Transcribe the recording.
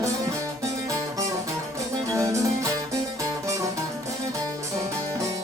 (no speech)